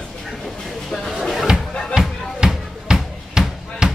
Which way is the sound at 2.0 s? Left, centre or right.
Centre.